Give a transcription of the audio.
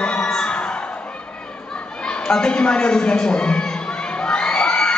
I think you might know this next one.